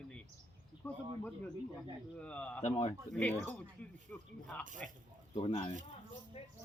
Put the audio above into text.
จำเอานี่เลย ตัวข้างหน้านี่